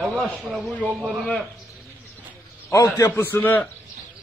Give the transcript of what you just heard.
Allah aşkına bu yollarını, altyapısını.